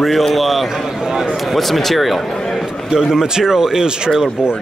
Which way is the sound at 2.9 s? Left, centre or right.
Right.